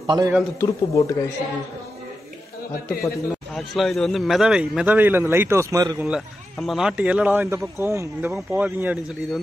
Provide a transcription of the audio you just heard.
பழைய காலத்து துருப்பு போட்டு கைஸ். அடுத்து பார்த்தீங்கன்னா ஆக்சுவலாக இது வந்து மிதவையில் அந்த லைட் ஹவுஸ் மாதிரி இருக்கும்ல, நம்ம நாட்டு எல்லடா இந்த பக்கம் போகாதீங்க அப்படின்னு சொல்லி இது வந்து.